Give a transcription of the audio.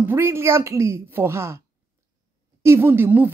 Brilliantly for her. Even the movie.